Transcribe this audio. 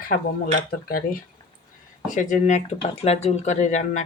খাবো মূলার তরকারি, সেজন্য একটু পাতলা ঝোল করে রান্না।